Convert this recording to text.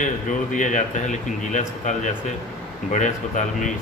जोड़ दिया जाता है, लेकिन जिला अस्पताल जैसे बड़े अस्पताल में।